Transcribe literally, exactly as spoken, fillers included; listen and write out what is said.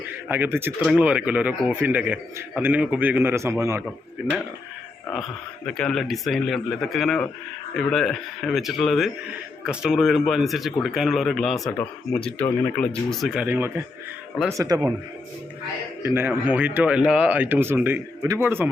അകത്ത് ചിത്രങ്ങൾ വരയ്ക്കുമല്ലോ ഓരോ കോഫീന്റെ ഒക്കെ, അതിനൊക്കെ ഉപയോഗിക്കുന്ന ഓരോ സംഭവങ്ങൾ കേട്ടോ. പിന്നെ ആഹാ, ഇതൊക്കെ നല്ല ഡിസൈനിൽ കണ്ടില്ലേ? ഇതൊക്കെ ഇങ്ങനെ ഇവിടെ വെച്ചിട്ടുള്ളത് കസ്റ്റമർ വരുമ്പോൾ അനുസരിച്ച് കൊടുക്കാനുള്ള ഓരോ ഗ്ലാസ് കേട്ടോ. മൊജിറ്റോ, അങ്ങനെയൊക്കെയുള്ള ജ്യൂസ് കാര്യങ്ങളൊക്കെ വളരെ സെറ്റപ്പാണ്. പിന്നെ മൊഹിറ്റോ, എല്ലാ ഐറ്റംസും ഉണ്ട്. ഒരുപാട് സംഭവം.